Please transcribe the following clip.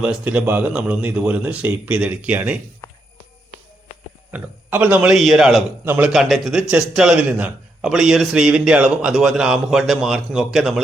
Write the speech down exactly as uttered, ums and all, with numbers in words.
വശത്തിലെ ഭാഗം നമ്മളൊന്ന് ഇതുപോലെ ഒന്ന് ഷേപ്പ് ചെയ്തെടുക്കുകയാണ്. കണ്ടോ? അപ്പോൾ നമ്മൾ ഈ ഒരു അളവ് നമ്മൾ കണ്ടെത്തിയത് ചെസ്റ്റ് അളവിൽ നിന്നാണ്. അപ്പോൾ ഈ ഒരു സ്ലീവിന്റെ അളവും അതുപോലെ തന്നെ ആം ഹോളിന്റെ മാർക്കിംഗ് ഒക്കെ നമ്മൾ.